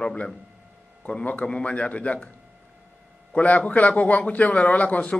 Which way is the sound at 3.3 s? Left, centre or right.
Left.